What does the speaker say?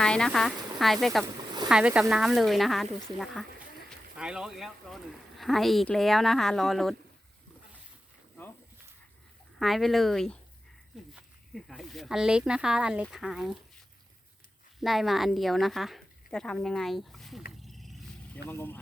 ายนะคะ หายไปกับน้ำเลยนะคะ ดูสินะคะ หายล้ออีกแล้วล้อหนึ่ง หายอีกแล้วนะคะรอรถ เอา หายไปเลย หายอีกแล้ว อันเล็กนะคะ อันเล็กหาย ได้มาอันเดียวนะคะ จะทำยังไง เดี๋ยวมางมหา